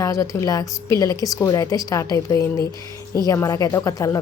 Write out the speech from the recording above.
Nagajyothi vlogs. పిల్లలకి school అయితే start అయిపోయింది. ఇక మనకైతే ఒక తలనొప్పి.